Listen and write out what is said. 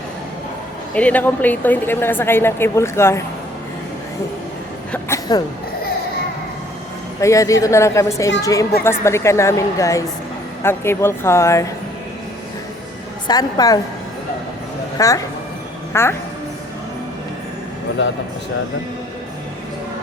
Hindi na kompleto, hindi kami nakasakay ng cable car. Kaya dito na lang kami sa MGM. Bukas balikan namin, guys, ang cable car. Saan pang? Ha? Ha? Wala atang pasyalan.